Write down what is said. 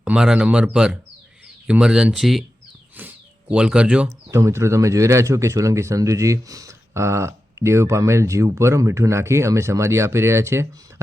અમારા નંબર પર emergency call કરજો. તો મિત્રો, તમે જોઈ રહ્યા છો કે સોલંકી સંધુજી આ દેવ પામેલ જીવ ઉપર મીઠું નાખી અમે સમાધિ આપી રહ્યા છે.